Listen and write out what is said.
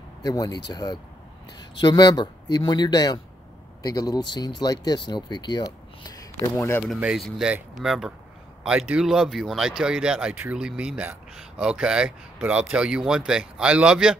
Everyone needs a hug. So remember, even when you're down, think of little scenes like this and it'll pick you up. Everyone have an amazing day. Remember, I do love you. When I tell you that, I truly mean that. Okay? But I'll tell you one thing. I love you.